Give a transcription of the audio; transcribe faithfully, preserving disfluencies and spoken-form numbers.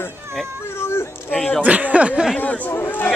There you go.